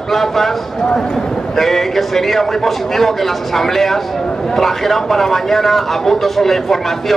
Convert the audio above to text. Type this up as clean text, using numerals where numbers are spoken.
Plazas, que sería muy positivo que las asambleas trajeran para mañana a punto sobre la información.